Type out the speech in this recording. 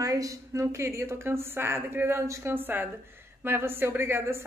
Mas não queria, tô cansada, queria dar uma descansada. Mas vou ser obrigada a sair.